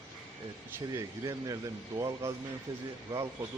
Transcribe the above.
Evet, içeriye girenlerden doğal gaz menfezi, RAL kodu.